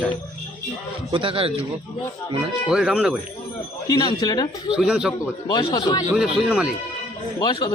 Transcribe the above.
কোথাকার যুবক মনে হয়? ওই রামনগরে। কি নাম ছেলেটা? সুজন চক্রবর্তী। বয়স কত? সুজন মালিক। বয়স কত?